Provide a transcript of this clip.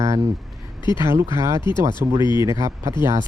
านที่ทางลูกค้าที่จังหวัดชลบุรีนะครับพัทยา